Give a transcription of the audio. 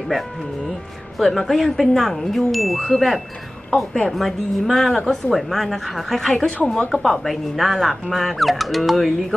แบบนี้ เปิดมาก็ยังเป็นหนังอยู่ คือแบบออกแบบมาดีมากแล้วก็สวยมากนะคะ ใครๆก็ชมว่ากระเป๋าใบนี้น่ารักมากนะเอ้ยลี่ก็